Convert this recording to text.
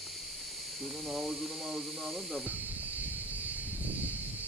Şunun havuzunu mavuzunu alın da.